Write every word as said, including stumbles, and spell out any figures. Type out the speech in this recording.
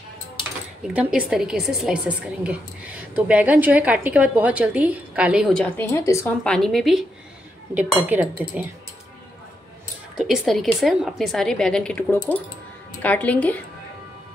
एकदम इस तरीके से स्लाइसेस करेंगे। तो बैगन जो है काटने के बाद बहुत जल्दी काले हो जाते हैं, तो इसको हम पानी में भी डिप करके रख देते हैं। तो इस तरीके से हम अपने सारे बैगन के टुकड़ों को काट लेंगे।